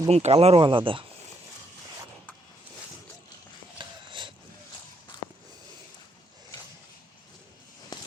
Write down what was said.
এবং কালারও আলাদা।